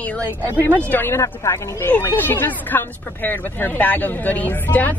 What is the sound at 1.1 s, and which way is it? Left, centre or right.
Speech, left.